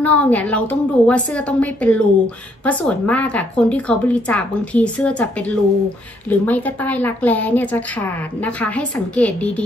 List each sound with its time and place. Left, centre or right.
0.0 s a woman's voice: centre